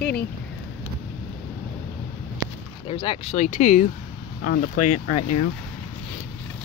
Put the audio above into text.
There's actually two on the plant right now.